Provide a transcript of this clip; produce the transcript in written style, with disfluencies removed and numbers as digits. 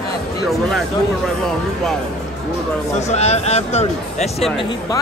Yo, relax. Moving right along. You bottom. Moving right along. So I have 30. That shit, man, he